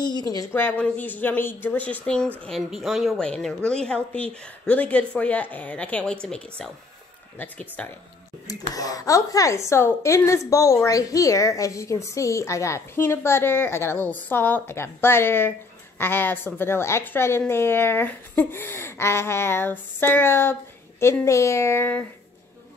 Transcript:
You can just grab one of these yummy, delicious things and be on your way. And they're really healthy, really good for you, and I can't wait to make it. So let's get started. Okay, so in this bowl right here, as you can see, I got peanut butter, I got a little salt, I got butter, I have some vanilla extract in there, I have syrup in there.